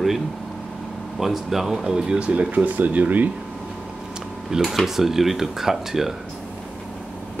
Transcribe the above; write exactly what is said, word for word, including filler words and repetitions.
Once down, I will use electrosurgery. Electrosurgery to cut here.